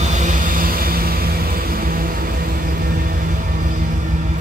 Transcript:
(no speech)